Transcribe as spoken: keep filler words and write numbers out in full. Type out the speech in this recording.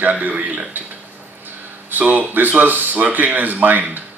Can be re-elected. So this was working in his mind.